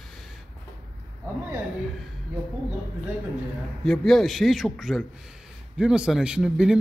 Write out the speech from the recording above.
Ama yani yapı olarak güzel bence ya. Ya şeyi çok güzel. Diyorum ya sana şimdi benim.